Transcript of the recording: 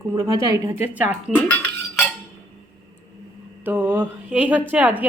কুমড়ো ভাজা, এটা হচ্ছে চাটনি। তো এই হচ্ছে আজকে।